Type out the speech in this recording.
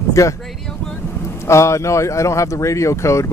Go. Radio work? No, I don't have the radio code.